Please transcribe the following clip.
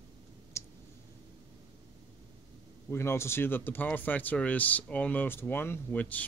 We can also see that the power factor is almost 1, which